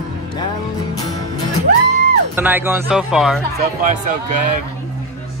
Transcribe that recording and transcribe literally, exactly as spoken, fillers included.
The night going so far? So far, so good.